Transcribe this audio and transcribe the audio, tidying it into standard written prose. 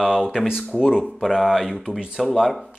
O tema escuro para YouTube de celular.